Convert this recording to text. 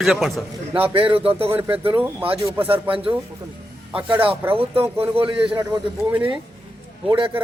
చెప్పండి సార్. నా పేరు దొంతగోని పెద్దలు, మాజీ ఉప సర్పంచ్. అక్కడ ప్రభుత్వం కొనుగోలు చేసినటువంటి భూమిని 3 ఎకరాల.